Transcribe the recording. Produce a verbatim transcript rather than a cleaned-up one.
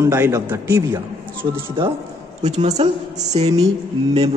Condyle of the tibia. So this is the which muscle? Semi.